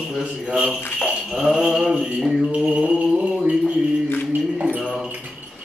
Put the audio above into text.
Αλληλούια.